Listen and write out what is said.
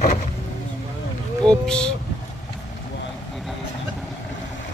Oops.